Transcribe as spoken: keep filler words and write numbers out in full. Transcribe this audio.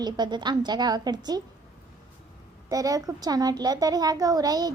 पद्धत आमच्या गावाकडची. तर खूप छान वाटलं. तर ह्या गौराई.